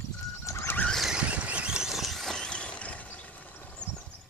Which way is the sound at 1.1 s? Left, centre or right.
Right.